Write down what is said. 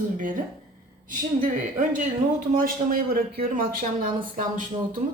Biberim. Şimdi önce nohutumu haşlamaya bırakıyorum. Akşamdan ıslanmış nohutumu.